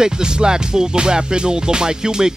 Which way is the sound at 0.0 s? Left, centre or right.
Right.